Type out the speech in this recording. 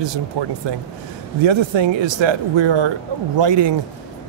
Is an important thing. The other thing is that we are writing.